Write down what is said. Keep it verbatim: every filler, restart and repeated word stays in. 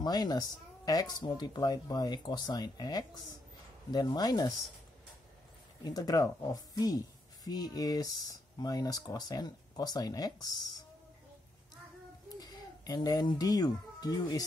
Minus x multiplied by cosine x, then minus integral of v, v is minus cosine, cosine x, and then du, du is.